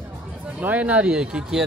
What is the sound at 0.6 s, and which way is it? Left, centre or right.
Speech, centre.